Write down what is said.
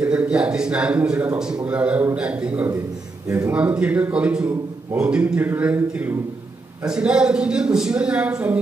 କେତେବେଳେ କିଏ ଆର୍ଟିଷ୍ଟ ନାହାନ୍ତି, ମୁଁ ସେଇଟା ପ୍ରକ୍ସି ପକେଇଲା ଭଳିଆ ଗୋଟେ ଆକ୍ଟିଂ କରିଦିଏ। ଯେହେତୁ ଆମେ ଥିଏଟର କରିଛୁ, ବହୁତ ଦିନ ଥିଏଟର ଲାଇନରେ ଥିଲୁ, ଆଉ ସେଇଟା ଦେଖିକି ଟିକେ ଖୁସି ହୁଏ, ଯାହା ସ୍ୱାମୀ।